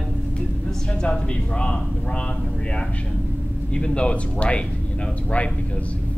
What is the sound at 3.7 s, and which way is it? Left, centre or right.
Speech, left.